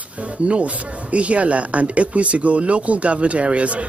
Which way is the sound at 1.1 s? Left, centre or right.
Right.